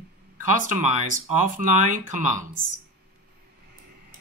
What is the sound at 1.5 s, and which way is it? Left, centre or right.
Speech, right.